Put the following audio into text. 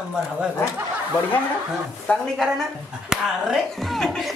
Number हवय। हैं? बढ़िया है ना? हाँ। तंग नहीं करे ना? अरे।